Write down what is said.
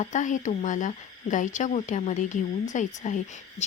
आता हे तुम्हाला गाईच्या गोठ्यामध्ये घेऊन जायचं आहे.